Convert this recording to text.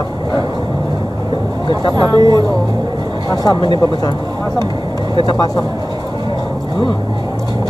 Kecap tapi asam ini pemirsa. Asam. Kecap asam.